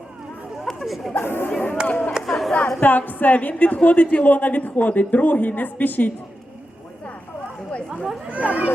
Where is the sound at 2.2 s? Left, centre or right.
Centre.